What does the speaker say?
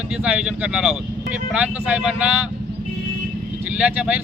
बंदीचं आयोजन करणार आहोत. मी प्रांत साहेबांना जिल्ह्याच्या बाहेर.